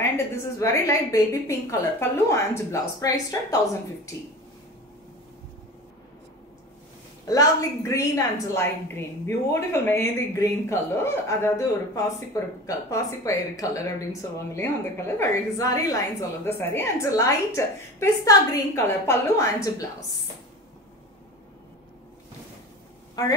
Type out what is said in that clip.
And this is very light baby pink color, pallu and blouse, priced at 1050. Lovely green and light green, beautiful mehndi green color, அதாவது ஒரு பாசிப்பயிறு colour அப்படின்னு சொல்லுவாங்க இல்லையா, அந்த colour. அழகு saree, lines all of the saree, and light pista green color, pallu and blouse.